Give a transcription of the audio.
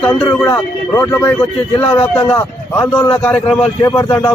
అందరూ కూడా రోడ్లపైకి వచ్చి జిల్లా వ్యాప్తంగా ఆందోళన కార్యక్రమాలు చేపడుతున్నాం.